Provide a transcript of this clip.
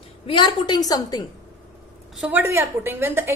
We are putting something. So what we are putting when the